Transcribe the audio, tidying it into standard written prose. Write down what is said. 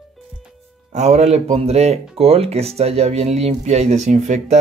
Ahora le pondré col, que está ya bien limpia y desinfectada.